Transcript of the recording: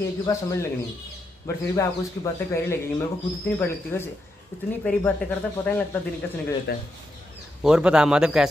एक भी बात समझ लगनी, बट फिर भी आपको इसकी बातें प्यारी लगेगी। मेरे को खुद इतनी प्यारी लगती है, इतनी प्यारी बातें करता है, पता नहीं लगता दिन कैसे निकल जाता है। और बता माधव, कैसा?